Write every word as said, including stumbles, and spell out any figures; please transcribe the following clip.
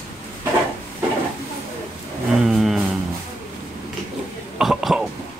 Mm. Oh, oh.